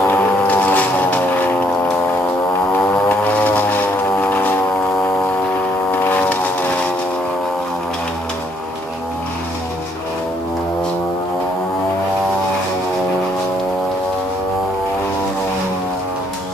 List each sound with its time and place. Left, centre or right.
0.5 s vehicle: centre
3.1 s vehicle: left
4.2 s music: left
5.9 s a sound: left